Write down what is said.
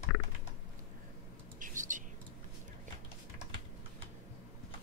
Choose team. There we go.